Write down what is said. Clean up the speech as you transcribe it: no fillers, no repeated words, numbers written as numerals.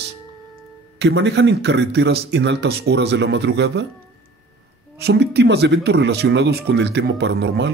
Que manejan en carreteras en altas horas de la madrugada son víctimas de eventos relacionados con el tema paranormal.